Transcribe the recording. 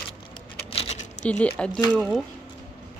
Il est à 2 euros.